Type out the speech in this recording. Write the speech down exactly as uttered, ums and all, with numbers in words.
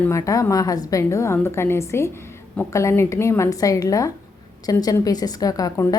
అనమాట మా హస్బెండ్. అందుకనేసి ముక్కలన్నింటినీ మన సైడ్లో చిన్న చిన్న పీసెస్గా కాకుండా.